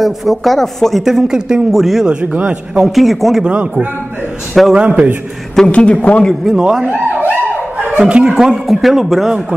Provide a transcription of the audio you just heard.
O cara foi. E teve um que ele tem um gorila gigante, é um King Kong branco. Rampage. É o Rampage. Tem um King Kong enorme. Tem um King Kong com pelo branco.